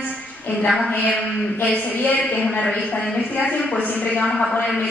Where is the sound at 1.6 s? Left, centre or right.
Left.